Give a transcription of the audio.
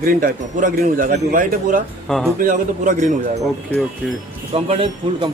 Green type का पूरा green हो जाएगा। अभी व्हाइट है पूरा, धूप में जाओगे तो पूरा ग्रीन हो जाएगा। Okay okay. Comfort है, फुल।